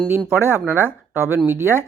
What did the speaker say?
দিন পরে আপনারা টবের মিডিয়ায়।